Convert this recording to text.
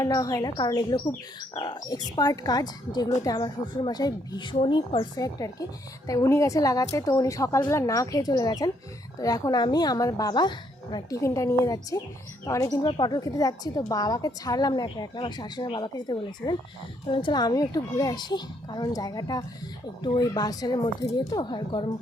নেওয়া হয় না, কারণ এগুলো খুব এক্সপার্ট কাজ, যেগুলোতে আমার শ্বশুরমশাই ভীষণই পারফেক্ট আর কি। তাই উনি গেছে লাগাতে, তো উনি সকালবেলা না খেয়ে চলে গেছেন। তো এখন আমি আমার বাবা টিফিনটা নিয়ে যাচ্ছি। তো অনেকদিন পর পটল খেতে যাচ্ছি, তো বাবাকে ছাড়লাম না একলা একলা, আমার শাশুড়ি বাবাকে যেতে বলেছিলেন। তো চলো আমিও একটু ঘুরে আসি, কারণ জায়গাটা একটু ওই বাসস্ট্যান্ডের মধ্যে দিয়ে তো আর গরম।